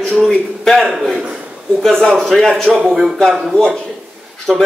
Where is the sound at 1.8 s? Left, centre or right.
Centre.